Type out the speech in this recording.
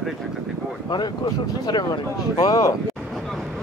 Trećoj kategoriji. Pa rekao sam ti treba reći. Pa ja.